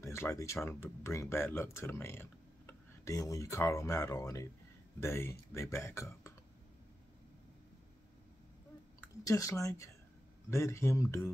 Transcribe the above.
It's like they trying to bring bad luck to the man. Then when you call them out on it, they back up. Just like, let him do.